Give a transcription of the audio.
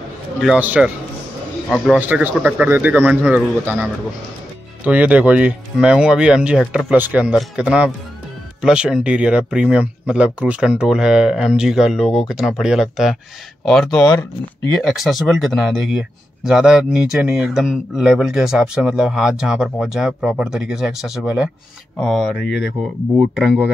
Gloster, और Gloster किसको टक्कर देती है कमेंट्स में ज़रूर बताना मेरे को। तो ये देखो जी, मैं हूँ अभी MG Hector plus के अंदर। कितना प्लश इंटीरियर है, प्रीमियम, मतलब क्रूज़ कंट्रोल है, MG का लोगो कितना बढ़िया लगता है। और तो और ये एक्सेसिबल कितना है देखिए, ज़्यादा नीचे नहीं, एकदम लेवल के हिसाब से, मतलब हाथ जहाँ पर पहुँच जाए प्रॉपर तरीके से एक्सेसिबल है। और ये देखो बूट ट्रंक वगैरह।